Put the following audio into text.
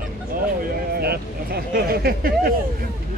Oh, yeah.